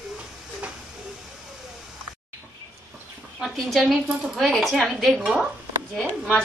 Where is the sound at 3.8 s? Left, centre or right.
Centre.